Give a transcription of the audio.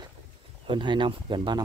Hơn 2 năm, gần 3 năm.